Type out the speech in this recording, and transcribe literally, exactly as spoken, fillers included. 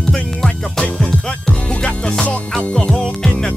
Thing like a paper cut. Who got the salt, alcohol, and the